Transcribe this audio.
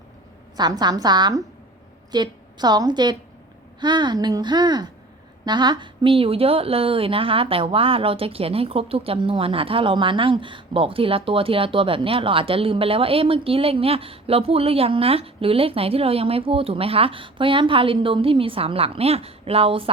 333 727 515 นะคะ มีอยู่เยอะเลยนะคะ แต่ว่าเราจะเขียนให้ครบทุกจำนวนอะถ้าเรามานั่งบอกทีละตัวทีละตัวแบบเนี้ยเราอาจจะลืมไปแล้วว่าเอ๊ะเมื่อกี้เลขเนี้ยเราพูดหรือยังนะ หรือเลขไหนที่เรายังไม่พูดถูกไหมคะ เพราะฉะนั้น palindrome ที่มี 3 หลักเนี่ยเรา